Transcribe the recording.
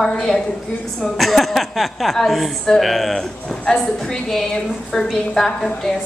Party at the Googsmobile as the pregame for being backup dancers.